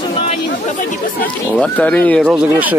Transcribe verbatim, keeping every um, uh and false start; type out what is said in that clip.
Лотереи, розыгрыши.